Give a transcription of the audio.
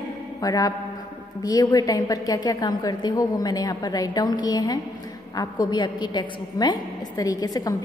और आप दिए हुए टाइम पर क्या क्या काम करते हो वो मैंने यहाँ पर राइट डाउन किए हैं। आपको भी आपकी टेक्स्ट बुक में इस तरीके से कंप्लीट।